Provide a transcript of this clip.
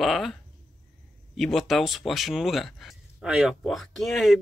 Lá e botar o suporte no lugar. Aí, ó, porquinha.